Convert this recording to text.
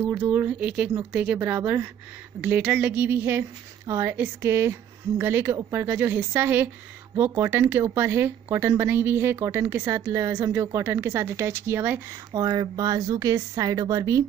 दूर दूर एक एक नुक्ते के बराबर ग्लिटर लगी हुई है। और इसके गले के ऊपर का जो हिस्सा है वो कॉटन के ऊपर है, कॉटन बनाई हुई है, कॉटन के साथ समझो कॉटन के साथ अटैच किया हुआ है। और बाजू के साइडों पर भी।